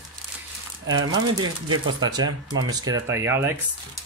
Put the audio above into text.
Mamy dwie postacie. Mamy Szkieleta i Alex.